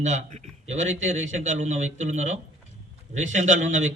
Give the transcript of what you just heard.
ఎవరైతే ration card ఉన్న వ్యక్తులు ఉన్నారో రేషన్ కార్డు ఉన్న వ్యక్తులు.